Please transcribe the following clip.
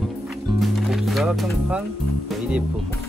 복사, 평판, ADF.